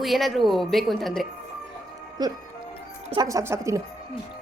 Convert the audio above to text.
ಏನಾದರೂ ಬೇಕು ಅಂತಂದರೆ. ಸಾಕು ಸಾಕು ಸಾಕು, ತಿನ್ನು.